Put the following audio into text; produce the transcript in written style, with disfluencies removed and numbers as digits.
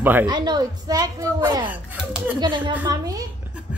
Bye. I know exactly where. You gonna help mommy?